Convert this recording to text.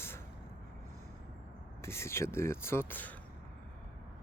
1900.